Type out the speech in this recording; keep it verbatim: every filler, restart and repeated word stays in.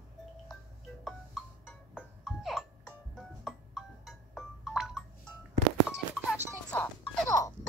Hey. Didn't patch things up at all.